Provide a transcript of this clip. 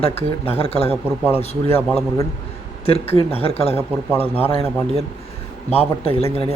வடக்கு நகர்கழக பொறுப்பாளர் சூர்யா பாலமுருகன், தெற்கு நகர்கழக பொறுப்பாளர் நாராயண பாண்டியன், மாவட்ட இளைஞரணி.